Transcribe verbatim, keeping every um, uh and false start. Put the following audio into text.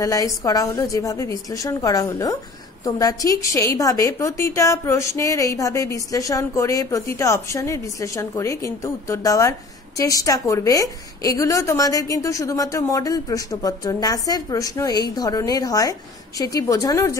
Analyse করা হলো, যেভাবে বিশ্লেষণ করা হলো, তোমরা ঠিক সেইভাবে প্রতিটা প্রশ্নের এইভাবে বিশ্লেষণ করে, প্রতিটা অপশনের বিশ্লেষণ করে কিন্তু উত্তর দেওয়ার চেষ্টা করবে। এগুলো তোমাদের কিন্তু শুধুমাত্র মডেল প্রশ্নপত্র, ন্যাসের প্রশ্ন এই ধরনের হয় সেটি বোঝানোর।